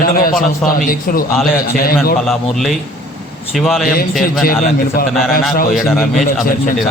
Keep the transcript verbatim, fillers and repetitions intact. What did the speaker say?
వేణుగోపాల స్వామి ఆలయ చైర్మన్ పల్లా మురళి, శివాలయం చైర్మన్ అలంకి సత్యనారాయణ, కొయ్యడ రమేష్, అమీర్శెట్టి.